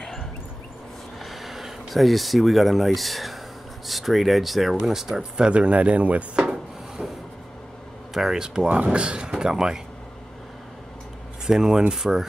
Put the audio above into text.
So as you see, we got a nice straight edge there. We're going to start feathering that in with various blocks. Got my thin one for